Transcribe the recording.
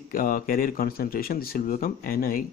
Carrier concentration, this will become Ni.